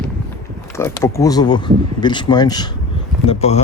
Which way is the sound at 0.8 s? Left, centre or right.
Centre.